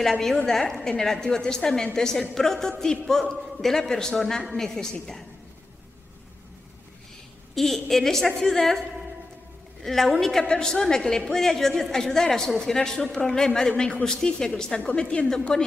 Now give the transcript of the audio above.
La viuda en el Antiguo Testamento es el prototipo de la persona necesitada. Y en esa ciudad, la única persona que le puede ayudar a solucionar su problema de una injusticia que le están cometiendo con